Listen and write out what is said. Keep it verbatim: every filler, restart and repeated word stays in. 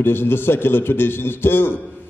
Traditions, the secular traditions too.